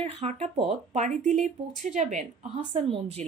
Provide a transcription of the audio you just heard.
হাঁটা পথ পাড়ি দিলেই পৌঁছে যাবেন আহসান মঞ্জিল।